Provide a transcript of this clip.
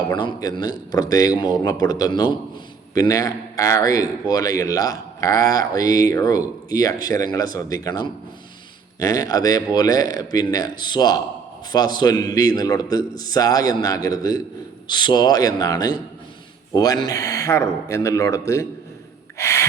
എന്ന് പ്രത്യേകം ഓർമ്മപ്പെടുത്തുന്നു. പിന്നെ അ പോലെയുള്ള അ, ഇ, ഉ ഈ അക്ഷരങ്ങളെ ശ്രദ്ധിക്കണം. അതേപോലെ പിന്നെ സ്വ, ഫസൊല്ലി എന്നുള്ളിടത്ത് സ എന്നാകരുത്, സ്വ എന്നാണ്. വൻഹർ എന്നുള്ളിടത്ത്.